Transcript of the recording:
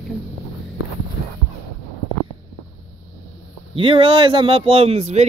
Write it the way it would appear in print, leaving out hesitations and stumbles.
You do realize I'm uploading this video?